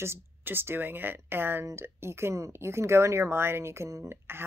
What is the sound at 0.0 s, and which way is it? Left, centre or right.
Speech, right.